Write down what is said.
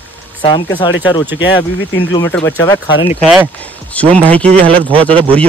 शाम के 4:30 हो चुके हैं, अभी भी 3 किलोमीटर बचा हुआ है, खाना नहीं खाया है। शिवम भाई की भी हालत बहुत ज़्यादा बुरी।